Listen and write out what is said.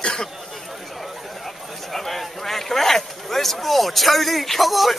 Come here, come here. Where's the ball? Tony, come on.